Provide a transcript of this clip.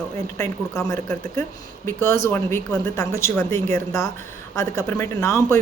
Entertain கொடுக்காம இருக்கிறதுக்கு. Because 1 week வந்து தங்கச்சி வந்து இங்கே இருந்தா, அதுக்கப்புறமேட்டு நான் போய்.